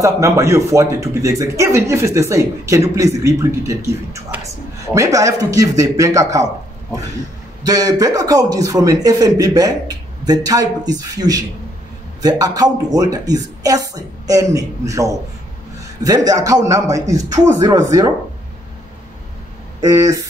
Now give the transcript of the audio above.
WhatsApp number you have forwarded to be the exact. Even if it's the same, can you please reprint it and give it to us? Okay. Maybe I have to give the bank account. Okay. The bank account is from an FNB bank. The type is Fusion. The account holder is SN Ndlovu. Then the account number is 200.